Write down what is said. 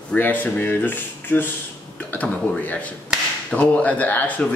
Reaction video. Just I thought the whole reaction. The actual